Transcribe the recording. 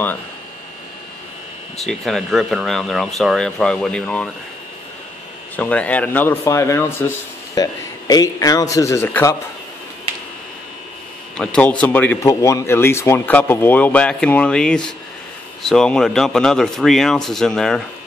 You see it kind of dripping around there. I'm sorry, I probably wasn't even on it. So I'm going to add another 5 ounces. 8 ounces is a cup. I told somebody to put at least one cup of oil back in one of these. So I'm going to dump another 3 ounces in there.